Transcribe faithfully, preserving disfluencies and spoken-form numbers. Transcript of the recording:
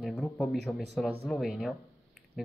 Nel gruppo B ci ho messo la Slovenia. Nel